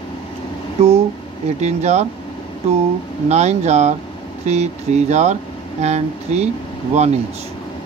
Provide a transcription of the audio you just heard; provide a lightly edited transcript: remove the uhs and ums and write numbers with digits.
2 18 jar, 2 9 jar, 3 3 jar and 3 1 each.